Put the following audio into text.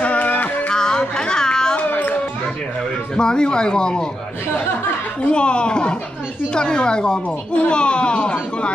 好，很好。妈，你有爱我无？有哦。你到底有爱我无？有哦。过来。